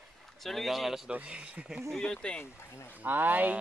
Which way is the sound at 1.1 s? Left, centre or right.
Right.